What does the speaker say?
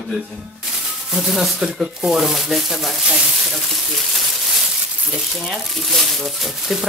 Вот у нас столько корма для собак Таня вчера купил. Для щенят и для взрослых. Ты